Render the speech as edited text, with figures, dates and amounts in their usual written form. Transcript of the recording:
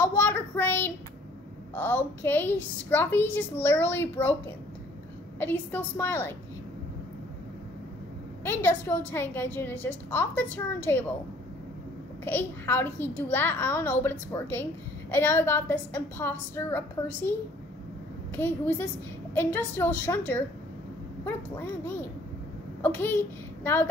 A water crane. Okay, Scruffy's just literally broken. And he's still smiling. Industrial tank engine is just off the turntable. Okay, how did he do that? I don't know, but it's working. And now we got this imposter of Percy. Okay, who is this? Industrial Shunter. What a bland name. Okay, now we